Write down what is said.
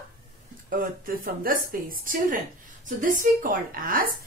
Earth, from the space, children. So this we call as